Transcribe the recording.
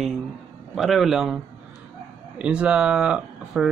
Pareho lang. Yung sa first.